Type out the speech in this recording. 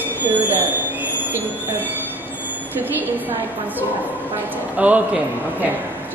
Put the thing, cookie inside once you have bite it. Oh, okay.